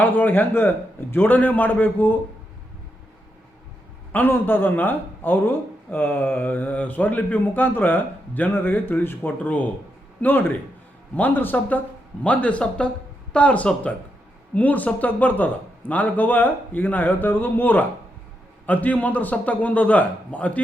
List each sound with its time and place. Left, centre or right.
0.0 s speech: left
4.1 s a man's voice: left